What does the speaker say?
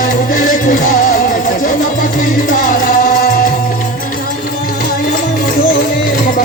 उडे गुलाल बजो बाप्पा सीताराम.